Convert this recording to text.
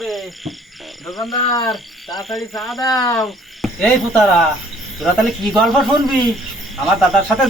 দোকানদার, তাড়াতাড়ি চা দাও। এই পুতারা, তোরা তাহলে কি গল্প শুনবি আমার দাদার সাথে?